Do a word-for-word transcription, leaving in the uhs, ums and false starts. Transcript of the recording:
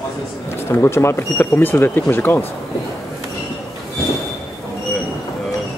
Ste mogoče malo prehitro pomislili, da je tekme že konec? Ne vem.